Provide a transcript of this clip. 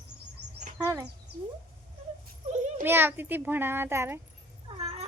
હા ને, મેં આવતી હતી ભણાવવા તારે.